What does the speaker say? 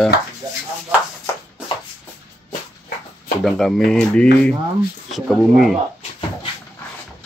Sedang kami di Sukabumi.